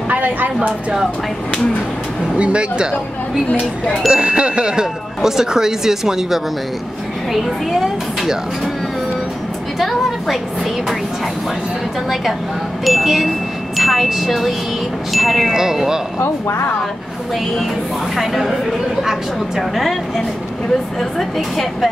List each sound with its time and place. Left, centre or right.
0.1 s a woman's voice: right
2.3 s speech: right
4.1 s speech: right
5.2 s speech: centre
9.8 s a woman's voice: centre
12.8 s a woman's voice: centre
15.5 s speech: centre
18.1 s a woman's voice: centre
19.7 s a woman's voice: centre
21.0 s a woman's voice: centre